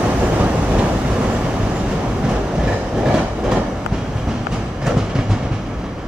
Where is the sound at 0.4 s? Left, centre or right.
Centre.